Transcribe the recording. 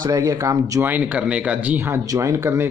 रह गया काम ज्वाइन करने का। जी हाँ, ज्वाइन करने।